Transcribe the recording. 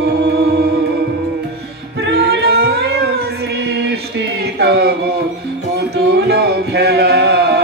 প্রলয় সৃষ্টি তব পুতুল খেলা।